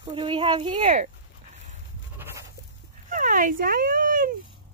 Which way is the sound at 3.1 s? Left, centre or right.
Right.